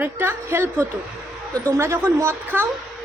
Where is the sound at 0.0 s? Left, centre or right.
Right.